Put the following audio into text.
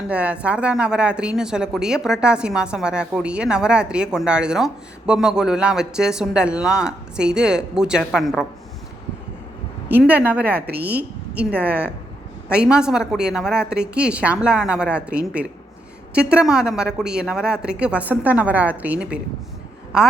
அந்த சாரதா நவராத்திரின்னு சொல்லக்கூடிய புரட்டாசி மாதம் வரக்கூடிய நவராத்திரியை கொண்டாடுகிறோம். பொம்மை கொலுலாம் வச்சு சுண்டல்லாம் செய்து பூஜை பண்ணுறோம். இந்த நவராத்திரி, இந்த தை மாதம் வரக்கூடிய நவராத்திரிக்கு ஷியாமலா நவராத்திரின்னு பேர். சித்திரை மாதம் வரக்கூடிய நவராத்திரிக்கு வசந்த நவராத்திரின்னு பேர்.